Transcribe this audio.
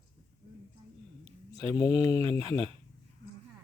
ใส่มุ้งอันนั้นน่ะ